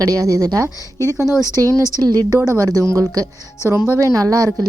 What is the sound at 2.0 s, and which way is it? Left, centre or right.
Speech, right.